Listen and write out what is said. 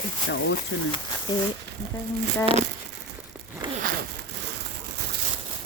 자, 5,000원. 네, 감사합니다.